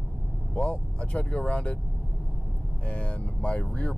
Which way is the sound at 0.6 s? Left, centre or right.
Centre.